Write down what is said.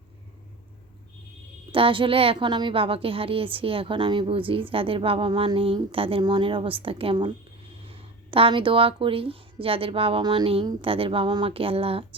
তা আসলে এখন আমি বাবাকে হারিয়েছি, এখন আমি বুঝি যাদের বাবা মা নেই তাদের মনের অবস্থা কেমন। তা আমি দোয়া করি যাদের বাবা মা নেই তাদের বাবা মাকে আল্লাহ।